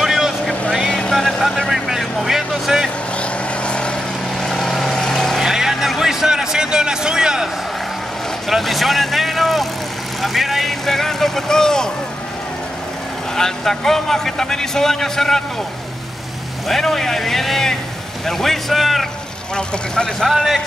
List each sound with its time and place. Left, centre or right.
0.0 s vehicle: centre
0.8 s vehicle: centre
3.2 s vehicle: centre
5.4 s vehicle: centre
8.5 s speech: centre
13.4 s speech: centre
16.6 s speech: centre
19.5 s speech: centre
20.2 s speech: centre